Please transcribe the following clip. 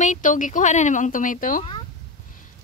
Tomato, gikuha na nimo ang tomato?